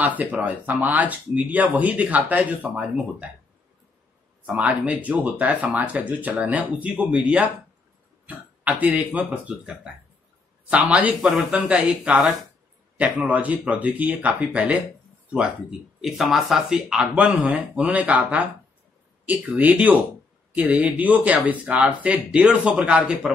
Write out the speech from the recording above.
से प्रभावित। समाज, मीडिया वही दिखाता है जो समाज में होता है। समाज में जो होता है, समाज का जो चलन है, उसी को मीडिया अतिरेक में प्रस्तुत करता है। सामाजिक परिवर्तन का एक कारक टेक्नोलॉजी, प्रौद्योगिकी, ये काफी पहले शुरुआत हुई थी। एक समाजशास्त्री आगमन हुए, उन्होंने कहा था एक रेडियो के आविष्कार से 150 प्रकार के।